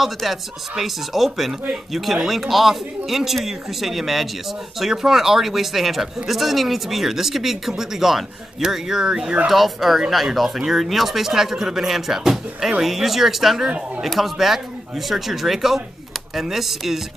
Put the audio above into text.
That that space is open, you can link off into your Crusadia Magius. So your opponent already wasted a hand trap. This doesn't even need to be here. This could be completely gone. Your dolphin, or not your dolphin, your Needle Space Connector could have been hand trapped. Anyway, you use your extender, it comes back, you search your Draco, and this is